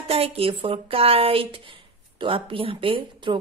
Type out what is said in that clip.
आता है, के फॉर काइट, तो आप यहाँ पे थ्रो।